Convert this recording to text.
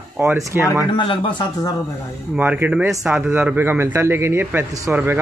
और इसकी मार्केट में लगभग 7000 रुपये का है। मार्केट में 7000 रुपये का मिलता है, लेकिन ये 3500 रुपये का।